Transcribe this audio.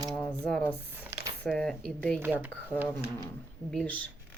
Зараз це іде як більш.